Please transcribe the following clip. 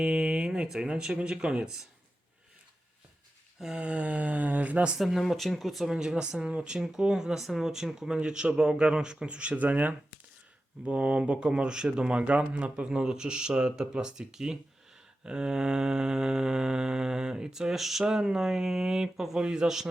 No i co? I na dzisiaj będzie koniec. W następnym odcinku, co będzie w następnym odcinku? W następnym odcinku będzie trzeba ogarnąć w końcu siedzenie, bo komar się domaga. Na pewno doczyszczę te plastiki. I co jeszcze? No i powoli zacznę.